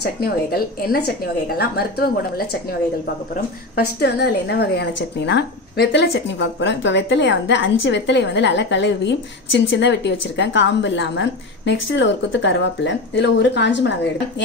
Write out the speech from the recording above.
சட்னி வகைகள். என்ன சட்னி வகைகள்லாம் மருத்துவ குணமுள்ள சட்னி வகைகள் பார்க்க போகிறோம். ஃபர்ஸ்ட் வந்து அதில் என்ன வகையான சட்னினா வெத்தலை சட்னி பார்க்க போகிறோம். இப்போ வெத்தலையை வந்து 5 வெத்தலையை வந்து நல்லா கழுவி சின்ன சின்னதாக வெட்டி வச்சிருக்கேன், காம்பு இல்லாமல். நெக்ஸ்ட் இதில் ஒரு கொத்து கருவேப்பிலை, இதில் ஒரு காஞ்ச மிளகாய் எடுத்து.